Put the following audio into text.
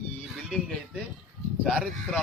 ఈ బిల్డింగ్ అయితే చారిత్ర.